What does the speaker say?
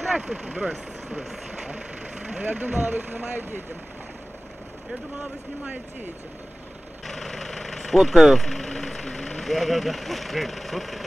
Здрасте, здрасте. Я думала, вы снимаете этим. Я думала, вы снимаете этим. Сфоткаю. Да. Жень, сфоткай.